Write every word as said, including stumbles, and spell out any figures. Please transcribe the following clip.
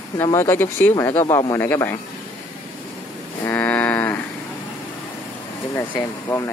Nó mới có chút xíu mà nó có bông rồi nè các bạn. À, chúng ta xem bông này.